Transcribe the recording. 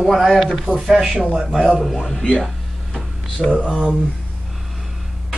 One I have the professional at my other one. Yeah. So.